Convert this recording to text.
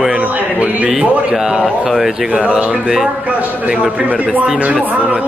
Bueno, volví, ya acabé de llegar a donde tengo el primer destino. En este momento.